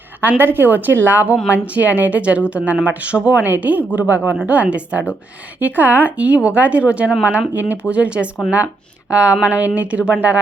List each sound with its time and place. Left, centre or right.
0.2 s speech: right